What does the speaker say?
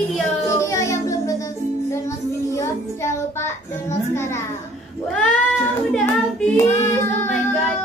Video. Video yang belum download video, jangan lupa download sekarang. Wow, udah habis. Oh my God.